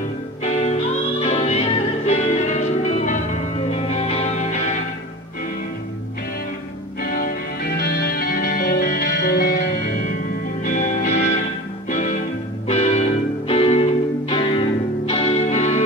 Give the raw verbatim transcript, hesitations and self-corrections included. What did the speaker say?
Oh, yes, it makes me wonder.